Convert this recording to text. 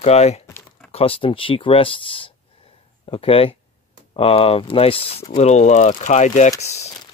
Hawkeye custom cheek rests. Okay, nice little Kydex.